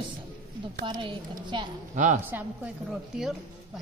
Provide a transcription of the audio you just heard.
दोपहर एक अच्छा, हाँ। शाम को एक रोटी और।